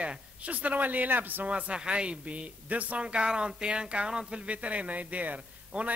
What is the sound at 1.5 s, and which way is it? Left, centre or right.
Speech, right.